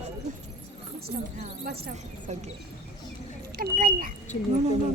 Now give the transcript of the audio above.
Okay.